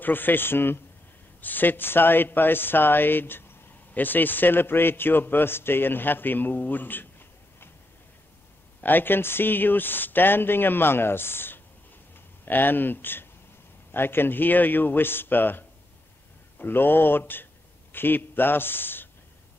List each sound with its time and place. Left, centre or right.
0.0 s a man's voice: left
8.8 s a man's voice: left